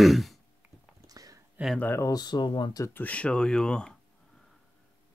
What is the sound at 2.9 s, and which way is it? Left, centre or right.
Speech, left.